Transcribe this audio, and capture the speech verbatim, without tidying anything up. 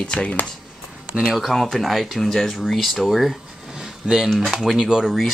Eight seconds. Then it'll come up in iTunes as restore. Then when you go to restore,